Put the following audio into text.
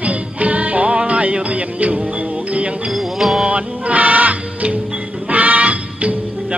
ขอให้เรียมอยู่เคียงคู่หมอน จะ